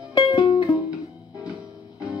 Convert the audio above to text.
(no speech)